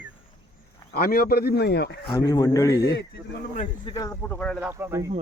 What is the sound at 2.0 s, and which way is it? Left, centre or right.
Speech, centre.